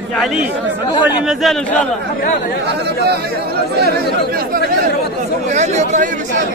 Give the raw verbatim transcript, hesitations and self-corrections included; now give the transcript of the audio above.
يا علي هو اللي مازال ان شاء الله.